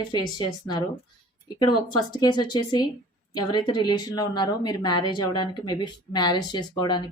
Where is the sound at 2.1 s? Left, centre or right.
Centre.